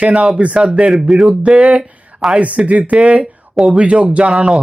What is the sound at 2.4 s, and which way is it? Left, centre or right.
Speech, right.